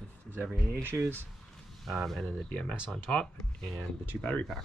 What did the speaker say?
If there's ever any issues. And then the BMS on top and the two battery packs.